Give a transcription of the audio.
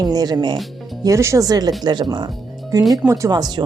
Yarış hazırlıklarımı, günlük motivasyon.